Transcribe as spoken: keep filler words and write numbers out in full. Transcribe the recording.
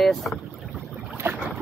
Guys.